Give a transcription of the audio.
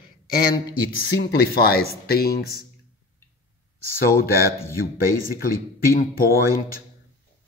And it simplifies things so that you basically pinpoint.